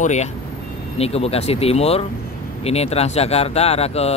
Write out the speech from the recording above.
Ya. Ini ke Bekasi Timur. Ini Transjakarta arah ke